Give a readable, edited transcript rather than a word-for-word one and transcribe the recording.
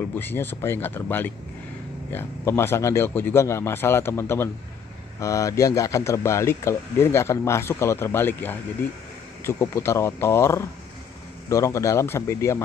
Businya supaya nggak terbalik ya. Pemasangan delco juga nggak masalah teman-teman. Dia nggak akan terbalik, kalau dia nggak akan masuk kalau terbalik ya. Jadi cukup putar rotor, dorong ke dalam sampai dia